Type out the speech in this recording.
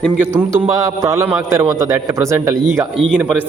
ನಿಮಗೆ ತುಂಬ ತುಂಬ ಪ್ರಾಬ್ಲಮ್ ಆಗ್ತಾ ಇರುವಂಥದ್ದು ಅಟ್ ಪ್ರೆಸೆಂಟಲ್ಲಿ ಈಗಿನ ಪರಿಸ್ಥಿತಿ.